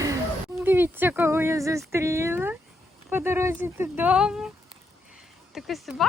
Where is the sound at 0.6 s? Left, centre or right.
Centre.